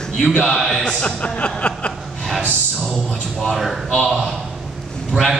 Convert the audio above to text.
You guys have so much water. Oh, brag.